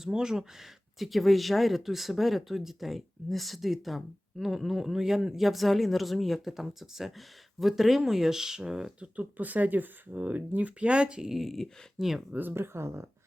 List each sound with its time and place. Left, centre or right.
0.1 s speech: centre
0.9 s speech: centre
9.0 s speech: right
11.3 s speech: centre
12.5 s speech: right